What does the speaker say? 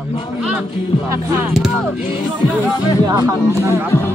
Hakha.